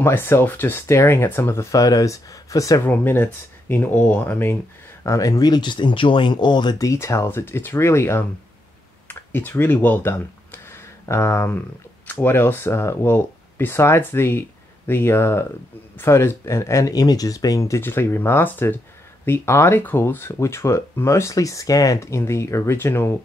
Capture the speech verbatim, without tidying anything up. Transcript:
Myself just staring at some of the photos for several minutes in awe. I mean, um, and really just enjoying all the details. It, it's really, um, it's really well done. Um, what else? Uh, well, besides the, the uh, photos and, and images being digitally remastered, the articles, which were mostly scanned in the original